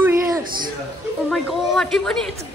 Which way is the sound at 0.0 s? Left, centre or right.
Centre.